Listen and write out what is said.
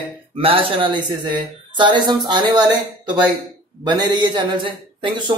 Match analysis है, सारे sums आने वाले हैं, तो भाई बने रहिए चैनल से। Thank you so.